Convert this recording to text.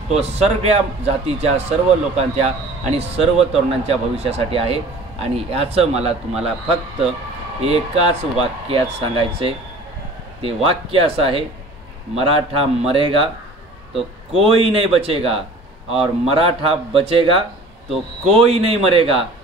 तो सगळ्या जातीच्या सर्व लोकांच्या आणि सर्व तरुणांच्या भविष्यासाठी आहे. आणि याचं मला तुम्हाला फक्त एकाच वाक्यात सांगायचं आहे. ते वाक्य असं आहे, मराठा मरेगा तो कोई नहीं बचेगा और मराठा बचेगा तो कोई नहीं मरेगा.